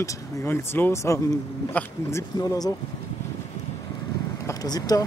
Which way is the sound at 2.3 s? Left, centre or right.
Left.